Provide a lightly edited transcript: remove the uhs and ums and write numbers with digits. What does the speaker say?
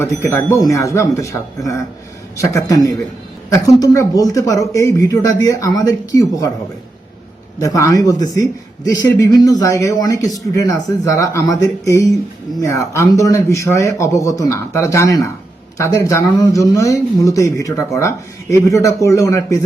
সাংবাদিককে ডাকবো, উনি আসবে, আমাদের সাক্ষাৎকার নেবে। এখন তোমরা বলতে পারো এই ভিডিওটা দিয়ে আমাদের কি উপকার হবে। দেখো, আমি বলতেছি, দেশের বিভিন্ন জায়গায় অনেক স্টুডেন্ট আছে যারা আমাদের এই আন্দোলনের বিষয়ে অবগত না, তারা জানে না। তাদের জানানোর জন্যই মূলত এই ভিডিওটা করা। এই ভিডিওটা করলে ওনার পেজে।